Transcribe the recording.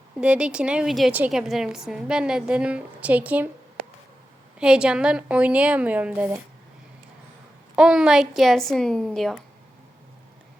Dedi ki ne video çekebilir misin? Ben de dedim çekeyim. Heyecandan oynayamıyorum dedi. 10 like gelsin diyor.